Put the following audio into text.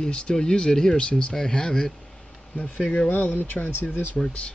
still use it here since I have it. And I figure, well, let me try and see if this works.